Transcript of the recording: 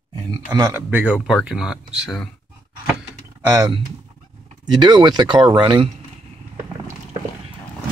And I'm out in a big old parking lot, so you do it with the car running.